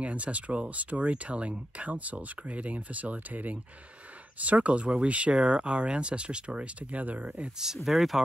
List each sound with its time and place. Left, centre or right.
0.0 s speech: right
7.5 s speech: centre